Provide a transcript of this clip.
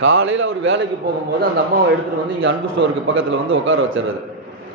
காலையில் அவர் வேலைக்கு போகும்போது அந்த அம்மாவை எடுத்துகிட்டு வந்து இங்கே அன்பு ஸ்டோருக்கு பக்கத்தில் வந்து உட்கார வச்சிடுறது.